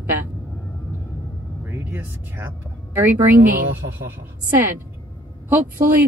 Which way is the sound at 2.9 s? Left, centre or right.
Right.